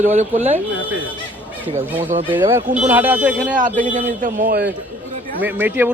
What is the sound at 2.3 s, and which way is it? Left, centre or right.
A man's voice, centre.